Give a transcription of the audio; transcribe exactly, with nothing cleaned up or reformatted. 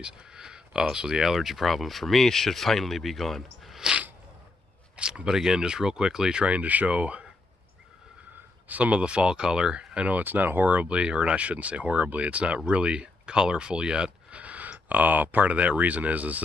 Uh, so the allergy problem for me should finally be gone. But again, just real quickly trying to show some of the fall color. I know it's not horribly, or I shouldn't say horribly, it's not really colorful yet. Uh, part of that reason is, is